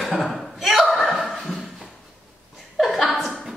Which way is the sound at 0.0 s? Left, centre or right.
Centre.